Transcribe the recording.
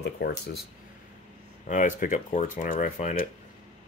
The quartzes. I always pick up quartz whenever I find it.